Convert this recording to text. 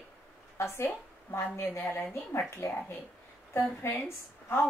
असे मान्य न्यायालयाने म्हटले आहे. तर फ्रेंड्स, हा.